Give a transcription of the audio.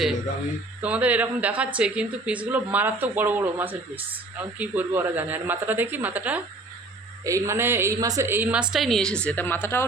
তোমাদের এরকম দেখাচ্ছে, কিন্তু পিসগুলো মারাত্মক বড় বড় মাছের পিস। এখন কী করবো ওরা জানে। আর মাথাটা দেখি, মাথাটা এই মানে এই মাছের এই মাছটাই নিয়ে এসেছে, তা মাথাটাও।